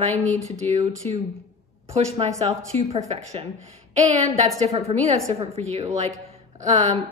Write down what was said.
I need to do to push myself to perfection. And that's different for me, that's different for you. Like,